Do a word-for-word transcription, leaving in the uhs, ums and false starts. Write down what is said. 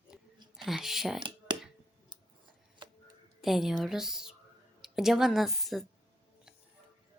Ha, şöyle. Deniyoruz. Acaba nasıl?